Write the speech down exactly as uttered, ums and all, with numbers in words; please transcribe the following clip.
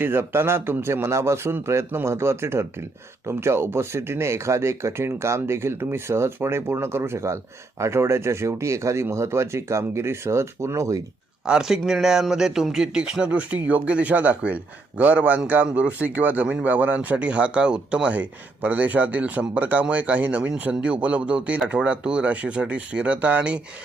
जपताना तुमचे मनापासून प्रयत्न महत्त्वाचे ठरतील. तुमच्या उपस्थितीने एखादे कठीण काम देखील तुम्ही सहजपणे पूर्ण करू शकाल. आठवड्याच्या शेवटी एखादी महत्त्वाची कामगिरी सहज पूर्ण होईल. आर्थिक निर्णयांमध्ये तुमची तीक्ष्ण दृष्टी योग्य दिशा दाखवेल. घर बांधकाम, दुरुस्ती किंवा जमीन व्यवहारांसाठी हा काळ उत्तम आहे. परदेशातील संपर्कामुळे काही नवीन संधी उपलब्ध होतील. आठवडा तूळ राशीसाठी स्थिरता आणि